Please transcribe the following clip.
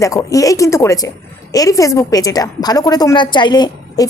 দেখো, এই কিন্তু করেছে, এরই ফেসবুক পেজ এটা। ভালো করে তোমরা চাইলে এই।